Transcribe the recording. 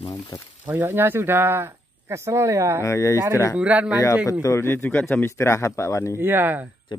Mantap. Boyoknya sudah kesel ya. Ya, cari hiburan mancing. Ya betul. Ini juga jam istirahat Pak Wani. Iya. Jam.